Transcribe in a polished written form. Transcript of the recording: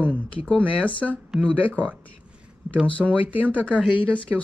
Que começa no decote. Então, são 80 carreiras que eu